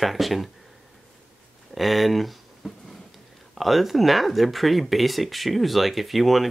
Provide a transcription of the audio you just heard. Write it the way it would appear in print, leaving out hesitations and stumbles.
Traction. And other than that, they're pretty basic shoes. Like, if you want to